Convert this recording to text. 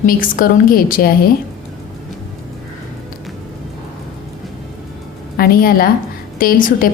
Mix करून घ्यायचे आहे आणि याला तेल सुटे.